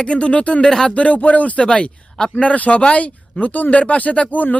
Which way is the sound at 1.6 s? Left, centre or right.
Centre.